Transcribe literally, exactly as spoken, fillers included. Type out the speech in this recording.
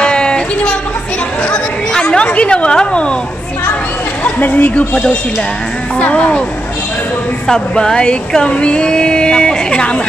May ginawa pa kasi ako. Ano ang ginawa mo? Naliligo pa daw sila. Sabay. Oh. Sabay kami. Tapos inama.